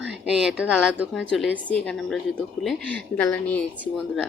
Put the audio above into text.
এই একটা তালার দোকানে চলে এসেছি, এখানে আমরা জুতো খুলে তালা নিয়ে নিচ্ছি বন্ধুরা।